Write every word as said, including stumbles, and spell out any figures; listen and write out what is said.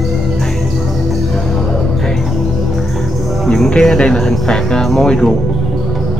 Đây. Đây. Những cái đây là hình phạt uh, moi ruột.